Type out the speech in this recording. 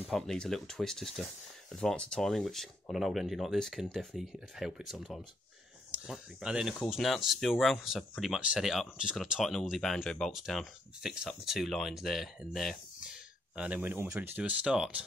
Pump needs a little twist just to advance the timing, which on an old engine like this can definitely help it sometimes. And then of course now it's spill rail, so I've pretty much set it up. Just got to tighten all the banjo bolts down, fix up the two lines there and there, and then we're almost ready to do a start.